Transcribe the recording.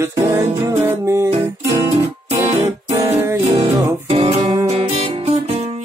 Just can't you let me? I can pay you no fun.